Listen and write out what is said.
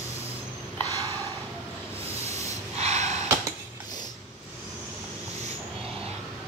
(no speech)